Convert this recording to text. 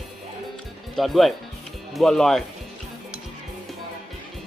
ต่อด้วย บัวลอย